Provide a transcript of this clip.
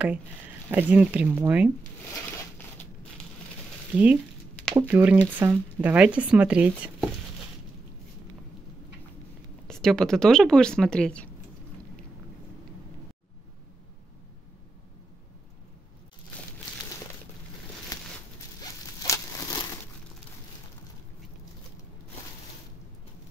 Один прямой и купюрница. Давайте смотреть. Степа, ты тоже будешь смотреть?